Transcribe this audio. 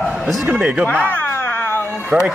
This is going to be a good match. Very.